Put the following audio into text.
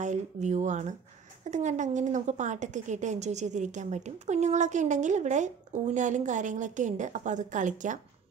View ആണ്. അതും കണ്ട് അങ്ങനെ നമുക്ക് പാട്ടൊക്കെ കേട്ട് എൻജോയ് ചെയ്തിരിക്കാൻ പറ്റും. കുഞ്ഞുങ്ങളൊക്കെ ഉണ്ടെങ്കിൽ ഇവിടെ ഊഞ്ഞാലും കാര്യങ്ങളൊക്കെ ഉണ്ട്. അപ്പോൾ അത് കളിക്കാം.